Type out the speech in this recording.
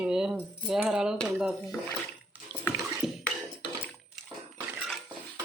வேகிற அளவுக்கு இருந்தால் போதும்.